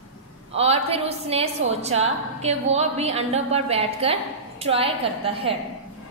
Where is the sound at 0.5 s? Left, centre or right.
Centre.